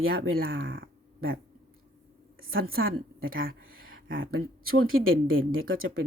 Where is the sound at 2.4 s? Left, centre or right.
Right.